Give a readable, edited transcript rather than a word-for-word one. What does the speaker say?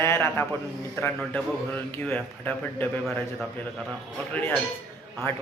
तर आता आपण मित्रांनो डबं भरून घेऊया. फटाफट डबे भरायचे आहेत आपल्याला, कारण ऑलरेडी आज 8.